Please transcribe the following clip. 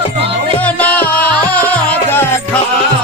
হবে না দেখা।